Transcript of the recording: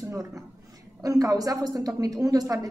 În urnă. În cauză a fost întocmit un dosar de